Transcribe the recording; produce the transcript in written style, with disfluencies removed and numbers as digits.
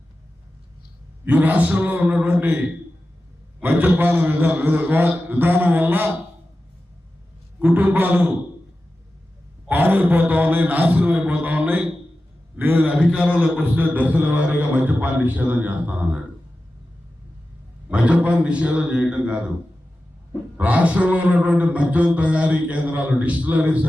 ఈ రాష్ట్రంలో ఉన్నటువంటి మద్యపాన విధానం వల్ల కుటుంబాలు పాడైపోతా ఉన్నాయి, నాశనం అయిపోతా ఉన్నాయి. నేను అధికారంలోకి వస్తే దశల వారీగా మద్యపాన నిషేధం చేస్తానన్నాడు. మద్యపాన నిషేధం చేయటం కాదు, రాష్ట్రంలో ఉన్నటువంటి మద్యం తయారీ కేంద్రాలు, డిస్టిలరీస్.